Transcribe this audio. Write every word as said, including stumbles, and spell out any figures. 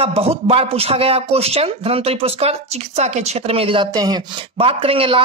बहुत बार पूछा गया क्वेश्चन, धन्वंतरी पुरस्कार चिकित्सा के क्षेत्र में दिए जाते हैं। बात करेंगे।